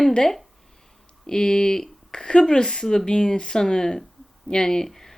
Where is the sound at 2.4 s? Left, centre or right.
Centre.